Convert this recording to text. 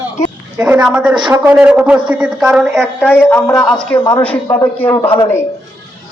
এখানে আমাদের সকলের উপস্থিতির কারণ একটাই, আমরা আজকে মানসিকভাবে কেউ ভালো নেই।